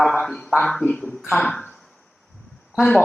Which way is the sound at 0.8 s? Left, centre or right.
Centre.